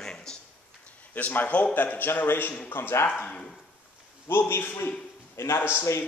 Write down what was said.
Hands. It is my hope that the generation who comes after you will be free and not a slave.